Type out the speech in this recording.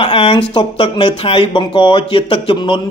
អាងស្តុបទឹកនៅថៃបង្កជាទឹកជំនន់។